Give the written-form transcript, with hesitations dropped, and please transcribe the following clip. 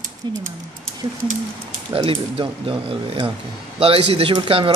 هني ماما، شوف هني. لا، leave it, don't elevate. Yeah, okay. طالع سيده، شوف الكاميرا.